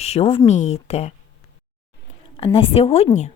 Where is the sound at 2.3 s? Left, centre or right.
Centre.